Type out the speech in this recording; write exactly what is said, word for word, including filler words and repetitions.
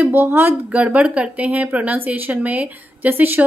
बहुत गड़बड़ करते हैं प्रोनाउंसिएशन में, जैसे श।